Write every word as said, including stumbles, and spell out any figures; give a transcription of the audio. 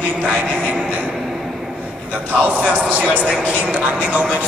In deine Hände. In der Taufe hast du sie als dein Kind angenommen.